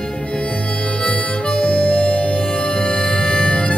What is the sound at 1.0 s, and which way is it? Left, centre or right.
Harmonica, left.